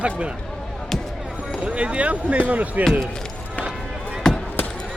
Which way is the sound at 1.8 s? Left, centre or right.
Right.